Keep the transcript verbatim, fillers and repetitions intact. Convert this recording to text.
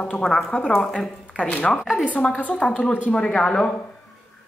Fatto con acqua, però è carino. E adesso manca soltanto l'ultimo regalo.